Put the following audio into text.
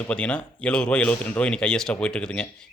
பார்த்தீங்கன்னா 70 ரூபா 72 ரூபா இன்றைக்கி ஹையஸ்ட்டாக போயிட்டு இருக்குதுங்க.